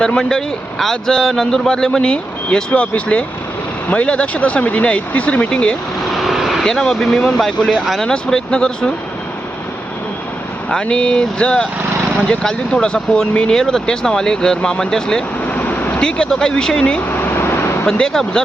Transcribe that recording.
तर मंडळी, आज नंदुरबारले म्हणी SP ऑफिसले महिला दक्षता समितीने आहे तिसरी मीटिंग आहे. त्यांना मग मी म्हणून बायकोले आणण्यास प्रयत्न करसू. आणि म्हणजे काल दिन थोडासा फोन मी येलो होता तेच नावाले घर मामान त्यासले. ठीक आहे, तो काही विषय नाही, पण देखा जर.